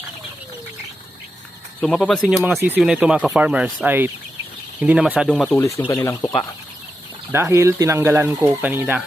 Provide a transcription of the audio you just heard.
So mapapansin nyo mga sisiw na ito mga ka-farmers ay hindi na masyadong matulis yung kanilang tuka. Dahil tinanggalan ko kanina.